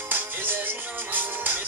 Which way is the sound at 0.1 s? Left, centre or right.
Right.